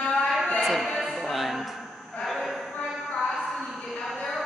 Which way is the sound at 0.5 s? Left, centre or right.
Centre.